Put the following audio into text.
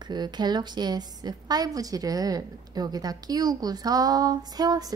그 갤럭시 S 5G를 여기다 끼우고서 세웠을